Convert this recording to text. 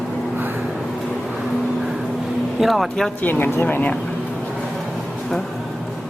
นี่เรามาเที่ยวจีนกันใช่ไหมเนี่ย ฮะ